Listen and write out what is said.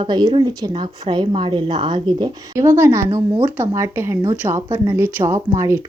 ಈರುಳ್ಳಿ ಚೆನ್ನಾಗಿ ಫ್ರೈ ಮಾಡಿಲ್ಲ ಆಗಿದೆ. ಇವಾಗ ನಾನು 3 ಟಮಾಟೆ ಹಣ್ಣು ಚಾಪರ್ನಲ್ಲಿ ಚಾಪ್ ಮಾಡಿ.